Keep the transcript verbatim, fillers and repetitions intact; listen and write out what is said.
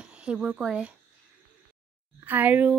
সেইবোৰ কৰে। আৰু।